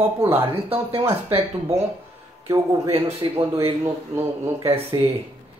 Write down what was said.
Populares. Então tem um aspecto bom que o governo, segundo ele, não quer ser.